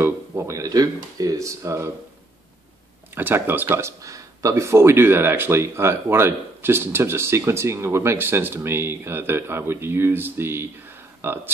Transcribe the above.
What we're going to do is attack those guys. But before we do that, actually, just in terms of sequencing, it would make sense to me that I would use the